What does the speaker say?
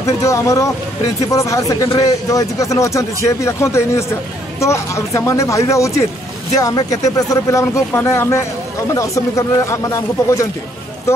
ଫିର୍ ଯେଉଁ ଆମର principal of higher secondary ଯେଉଁ ଏଜୁକେସନ୍ ଅଛନ୍ତି, ସେ ବି ଦେଖନ୍ତୁ ଏଇ ନ୍ୟୁଜ୍ଟା। ତ ସେମାନେ ଭାବିବା ଉଚିତ ଯେ ଆମେ କେତେ ପ୍ରେସର ପିଲାମାନଙ୍କୁ ମାନେ ଆମେ ମାନେ ଅସମୀକରଣରେ ମାନେ ଆମକୁ ପକାଉଛନ୍ତି। ତ।